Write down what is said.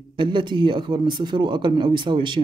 التي هي أكبر من 0 وأقل من أو يساوي 20.